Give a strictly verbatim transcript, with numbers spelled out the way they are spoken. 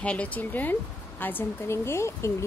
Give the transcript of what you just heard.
Hello children, आज हम करेंगे इंग्लिश।